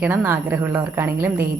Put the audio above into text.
എന്ന് ആഗ്രഹമുള്ളവർക്കാണെങ്കിലും ദേ.